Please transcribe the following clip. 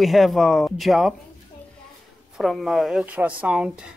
We have a job from ultrasound.